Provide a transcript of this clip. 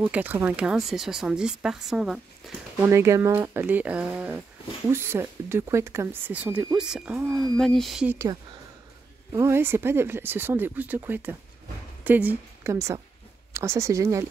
95, c'est 70 par 120. On a également les housses de couette comme ce sont des housses. Oh, magnifique. Ouais, c'est pas des, ce sont des housses de couette. Teddy, comme ça. Oh, ça c'est génial.